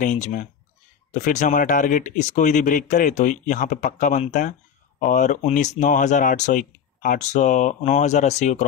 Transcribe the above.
Range में। तो फिर से हमारा टारगेट इसको यदि ब्रेक करे तो यहाँ पे पक्का बनता है और 9,800 800 9,080 को।